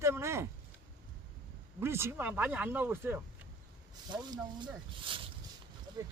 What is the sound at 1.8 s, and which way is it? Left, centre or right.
Speech, centre.